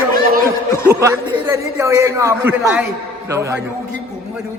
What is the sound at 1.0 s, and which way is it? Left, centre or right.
A man's voice, centre.